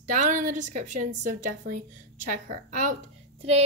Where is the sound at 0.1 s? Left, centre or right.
Right.